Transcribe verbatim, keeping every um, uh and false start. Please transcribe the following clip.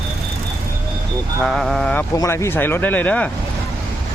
ถูกครับพวงมาลัยพี่ใส่รถได้เลยเด้อ